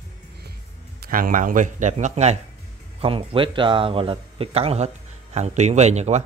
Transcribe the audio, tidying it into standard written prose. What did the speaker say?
Hàng mạng về đẹp ngất ngay, không một vết gọi là vết cắn nào hết. Hàng tuyển về nha các bác.